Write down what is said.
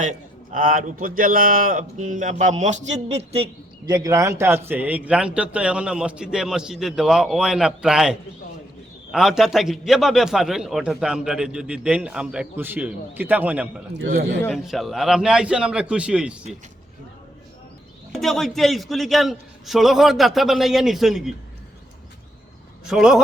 আর উপজেলা বা মসজিদ ভিত্তিক যে গ্রান্ট আছে, এই গ্রান্টটা তো এখনো মসজিদে মসজিদে দেওয়া হয় না প্রায়। আর ওটা থাকি যেভাবে পারেন, ওটাতে আমরা যদি দেন, আমরা খুশি হইব। কিতা কইন আপনারা? ইনশাল্লাহ। আর আপনি আইছেন, আমরা খুশি হইছি। কইতে কইতে স্কুল কেন সড়কর দাতা বানাইয়া নিছ নাকি? সড়ক।